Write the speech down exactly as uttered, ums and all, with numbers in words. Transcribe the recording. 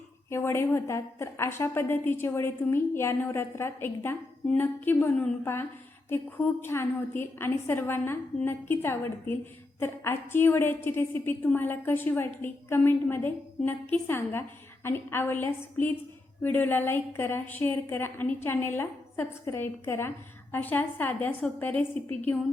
हे वडे होतात. तर अशा पद्धतीचे वडे तुम्ही या नवरात्रात एकदा नक्की बनवून पहा, ते खूप छान होतील आणि सर्वांना नक्कीच आवडतील. तर आजची ही वड्याची रेसिपी तुम्हाला कशी वाटली कमेंटमध्ये नक्की सांगा आणि आवडल्यास प्लीज व्हिडिओला लाईक करा, शेअर करा आणि चॅनेलला सबस्क्राईब करा. अशा साध्या सोप्या रेसिपी घेऊन.